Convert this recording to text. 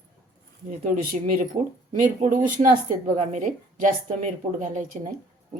हे थोडीशी मिरपूड. मिरपूड उष्ण असतात बघा मिरे, जास्त मिरपूड घालायची नाही.